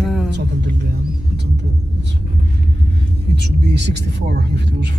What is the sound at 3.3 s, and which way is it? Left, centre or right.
Speech, right.